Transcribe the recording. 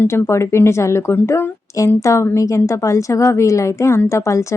కొంచెం పొడిపిండి చల్లుకుంటూ మీకు ఎంత పల్చగా వీలైతే అంత పల్చగా.